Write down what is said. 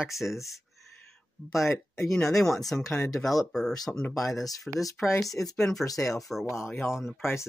Taxes. But, you know, they want some kind of developer or something to buy this for this price. It's been for sale for a while, y'all, and the price